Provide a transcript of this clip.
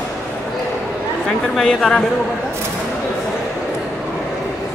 Centre में आइए तारा। मेरे को पता।